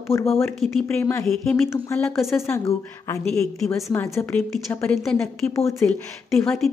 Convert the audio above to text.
अपूर्वावर किती प्रेम आहे हे मी तुम्हाला कसं सांगू, आणि एक दिवस माझं प्रेम तिच्यापर्यंत नक्की पोहोचेल, तेव्हा ती.